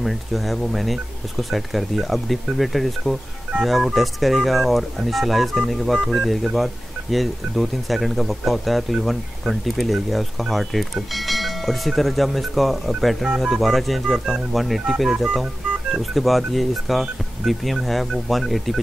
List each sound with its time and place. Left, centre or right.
0.0 s speech: centre